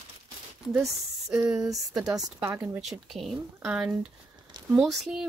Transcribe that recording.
This is the dust bag in which it came, and mostly